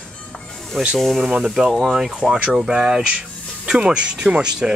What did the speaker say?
Nice aluminum on the belt line, Quattro badge. Too much to